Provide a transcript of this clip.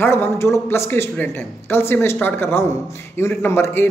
third one, जो लोग plus के स्टूडेंट हैं, कल से मैं स्टार्ट कर रहा हूँ यूनिट नंबर